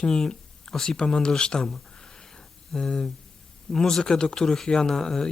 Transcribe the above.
Osipa Mandelsztama. Muzykę, do których